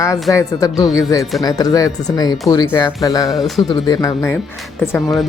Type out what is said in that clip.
आज जायचं तर दोघी जायचं, नाही तर जायचंच नाही. पोरी काय आपल्याला सुधरू देणार नाहीत, त्याच्यामुळे.